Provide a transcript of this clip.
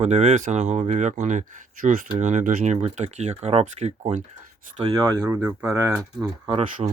Подивився на голубів, як вони чувствують, вони повинні бути такі, як арабський конь. Стоять, груди вперед, ну, хорошо.